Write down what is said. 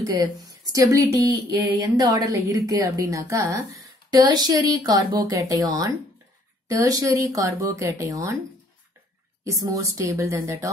Stability எந்த ஆர்டர்ல இருக்கு அப்படின்னாக்கா, tertiary carbocation is more stable than that.